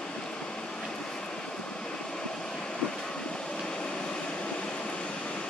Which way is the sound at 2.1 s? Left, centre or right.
Centre.